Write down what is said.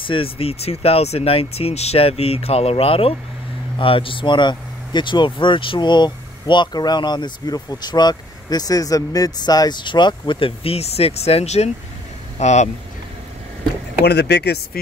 This is the 2019 Chevy Colorado. I just want to get you a virtual walk around on this beautiful truck. This is a mid-sized truck with a V6 engine. One of the biggest